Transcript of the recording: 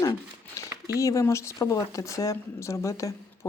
І ви можете спробувати це зробити.